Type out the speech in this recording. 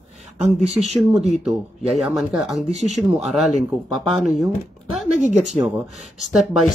Ang decision mo dito, yayaman ka. Ang decision mo, aralin kung paano yung, nagigets nyo ko? Step by